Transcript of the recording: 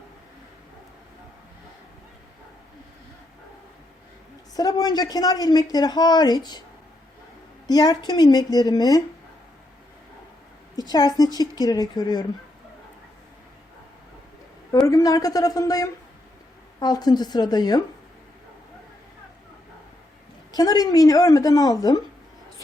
Sıra boyunca kenar ilmekleri hariç diğer tüm ilmeklerimi içerisine çift girerek örüyorum. Örgümün arka tarafındayım. 6. sıradayım. Kenar ilmeğini örmeden aldım.